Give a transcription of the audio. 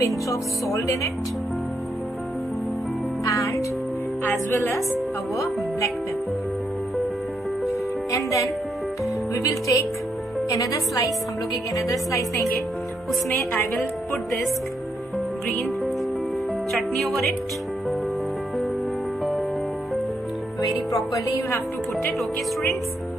Pinch of salt in it and as well as our black pepper. And then we will take another slice. हम लोग एक another slice लेंगे, उसमें I will put this green chutney over it. Very properly you have to put it, okay students.